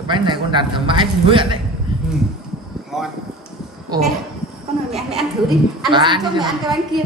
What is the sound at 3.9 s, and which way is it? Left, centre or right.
Speech, centre.